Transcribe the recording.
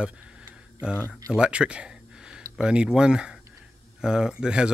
Electric, but I need one that has